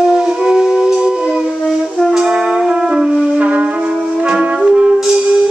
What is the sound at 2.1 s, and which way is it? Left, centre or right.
Brass instrument, centre.